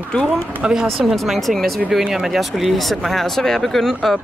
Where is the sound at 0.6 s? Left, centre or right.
Right.